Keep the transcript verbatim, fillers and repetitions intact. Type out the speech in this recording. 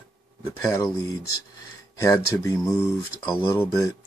The paddle leads had to be moved a little bit.